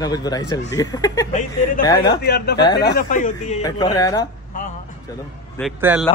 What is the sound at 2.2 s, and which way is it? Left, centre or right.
Speech, left.